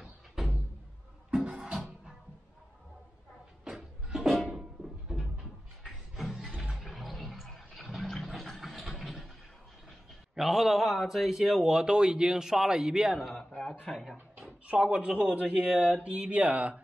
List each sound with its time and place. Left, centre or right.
1.3 s music: centre
3.7 s music: centre
4.6 s a sound: centre
10.3 s speech: centre
14.7 s speech: right